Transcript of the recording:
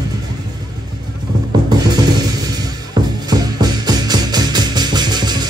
(no speech)